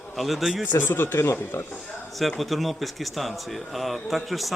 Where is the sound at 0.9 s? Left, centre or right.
Left.